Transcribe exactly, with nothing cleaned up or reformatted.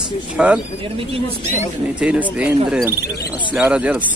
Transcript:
شحال؟ مئتين وسبعين درهم. السلعة راه ديال.